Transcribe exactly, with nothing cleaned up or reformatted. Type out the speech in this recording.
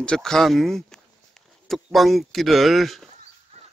한적한 뚝방길을.